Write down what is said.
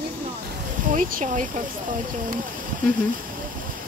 Ой, чайка, кстати. Он. Угу.